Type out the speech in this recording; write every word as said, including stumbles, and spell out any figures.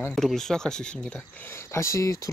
두릅을 수확할 수 있습니다. 다시 두릅.